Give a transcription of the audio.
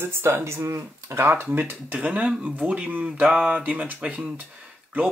Sitzt da in diesem Rad mit drinne, wo die da dementsprechend